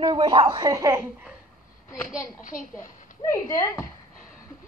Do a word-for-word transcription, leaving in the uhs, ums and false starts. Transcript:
No way that went in. No, you didn't. I saved it. No, you didn't.